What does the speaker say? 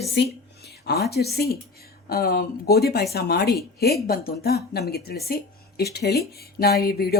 ಆಚರಿಸಿ ಗೋಧಿ ಪಾಯಸ ಮಾಡಿ ಹೇಗೆ ಬಂತು ಅಂತ ನಮಗೆ ತಿಳಿಸಿ. ಇಷ್ಟು ಹೇಳಿ ನಾ ಈ ವಿಡಿಯೋ.